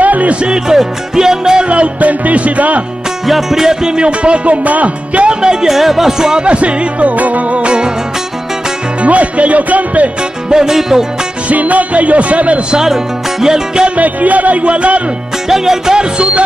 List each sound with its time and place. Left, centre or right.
0.0 s music: right
0.4 s music: right
1.7 s music: right
3.3 s music: centre
3.9 s music: right
5.7 s music: centre
6.4 s music: right
9.0 s music: right
10.5 s music: centre
11.4 s music: right
12.7 s music: centre
13.8 s music: right
15.4 s music: centre
16.0 s music: right